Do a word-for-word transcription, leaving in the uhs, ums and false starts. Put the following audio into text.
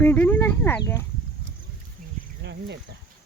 ભીંડીની નહીં લાગે. નહીં લેતા.